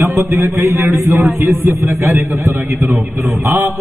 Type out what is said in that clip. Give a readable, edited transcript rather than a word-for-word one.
ನಮ್ಮೊಂದಿಗೆ ಕೈ ಜೋಡಿಸಿದವರು ಕೆಸಿಎಫ್ನ ಕಾರ್ಯಕರ್ತರಾಗಿದ್ದರು. ಆ.